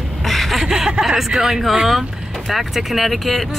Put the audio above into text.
I was going home, back to Connecticut.